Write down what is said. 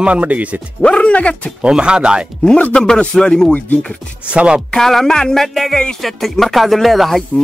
Ma dhegaysatay? War naga tag. Oo maxaa dhacay? Mar dambena su'aal ima weydiin kartid. Sabab? Kalamaan ma dhegaysatay markaad leedahay.